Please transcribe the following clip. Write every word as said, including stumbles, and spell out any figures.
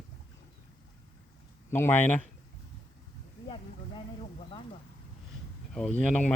น้องไม้นะ อยากมันก็ได้ในโรงพยาบาลบ่ เอาเงี้ยน้องไม้